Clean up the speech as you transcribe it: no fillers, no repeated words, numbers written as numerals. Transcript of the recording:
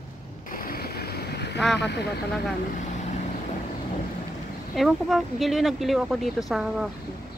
Nakakatuwa talaga, no? Ewan ko ba, giliw na giliw ako dito sa